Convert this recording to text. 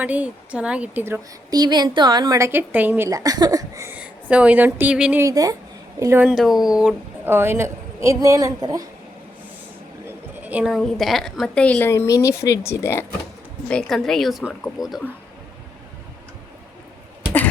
ಮಾಡಿ ಚೆನ್ನಾಗಿಟ್ಟಿದ್ರು. TV ಅಂತೂ on ಮಾಡೋಕ್ಕೆ ಟೈಮ್ ಇಲ್ಲ. ಸೊ ಇದೊಂದು ಟಿವಿನೂ ಇದೆ. ಇಲ್ಲೊಂದು ಏನು ಇದನ್ನೇನಂತಾರೆ ಏನೋ ಇದೆ. ಮತ್ತು ಇಲ್ಲಿ ಮಿನಿ ಫ್ರಿಡ್ಜ್ ಇದೆ, ಬೇಕಂದರೆ ಯೂಸ್ ಮಾಡ್ಕೋಬೋದು.